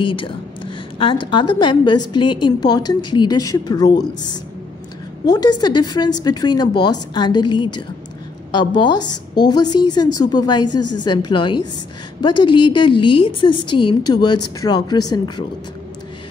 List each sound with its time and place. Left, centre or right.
0.0 s a woman's voice: left
5.2 s a woman's voice: centre